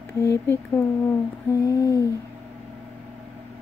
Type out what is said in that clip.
Baby girl, hey.